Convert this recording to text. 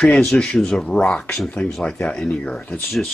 Transitions of rocks and things like that in the earth. It's just